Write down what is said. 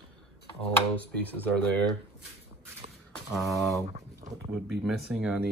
All those pieces are there. What would be missing on